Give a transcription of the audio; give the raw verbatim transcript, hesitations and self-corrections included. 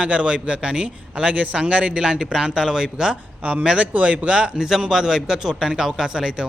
నగర్ వైపుగా కానీ, అలాగే సంగారెడ్డి లాంటి ప్రాంతాల వైపుగా, మెదక్ వైపుగా, నిజామాబాద్ వైపుగా చూడటానికి అవకాశాలు అయితే.